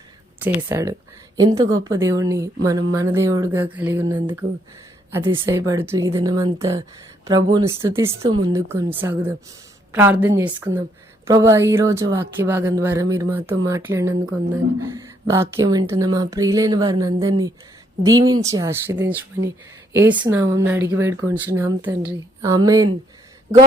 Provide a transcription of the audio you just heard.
చేశాడు. ఎంత గొప్ప దేవుణ్ణి మనం మన దేవుడుగా కలిగి ఉన్నందుకు అతిశయపడుతూ ఈ దినమంతా ప్రభువును స్తుతిస్తూ ముందుకు కొనసాగుదాం. ప్రార్థన చేసుకుందాం. ప్రభా, ఈరోజు వాక్య భాగం ద్వారా మీరు మాతో మాట్లాడినందుకు వందనాలు. వాక్యం వింటున్న మా ప్రియులైన వారిని అందరినీ దీవించి ఆశీర్వదించమని ఏసునామం అడిగి వేడుకొంచున్నాం తండ్రి. ఆమేన్.